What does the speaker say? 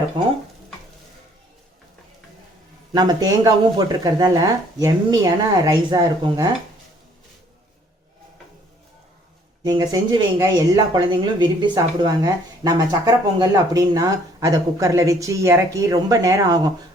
இருக்கும். நம்ம தேங்காவும் போட்டிருக்கிறதால எம்மியான ரைஸாக இருக்குங்க. நீங்கள் செஞ்சு வைங்க, எல்லா குழந்தைங்களும் விரும்பி சாப்பிடுவாங்க. நம்ம சக்கரை பொங்கல் அப்படின்னா அதை குக்கரில் வச்சு இறக்கி ரொம்ப நேரம் ஆகும்.